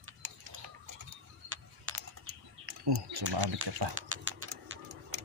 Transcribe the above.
Sumabit ka pa.